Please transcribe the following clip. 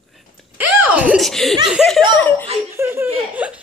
Ew! No, I just did.